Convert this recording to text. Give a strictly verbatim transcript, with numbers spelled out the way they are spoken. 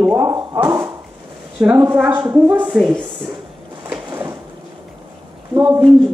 Ó, ó. Tirando o plástico com vocês. Novinho de